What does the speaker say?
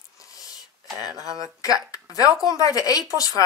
En dan gaan we kijken. Welkom bij de e-post.